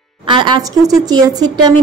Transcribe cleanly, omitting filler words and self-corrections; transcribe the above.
আর আজকে হচ্ছে চিয়া সিডটা আমি